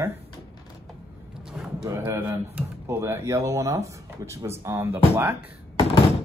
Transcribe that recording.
Go ahead and pull that yellow one off, which was on the black.